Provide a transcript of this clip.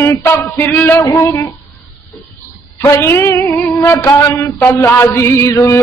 तगफिर लहुम फ़इन्नका Antil अज़ीज़ुल।